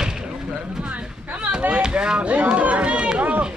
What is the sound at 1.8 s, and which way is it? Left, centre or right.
Speech, right.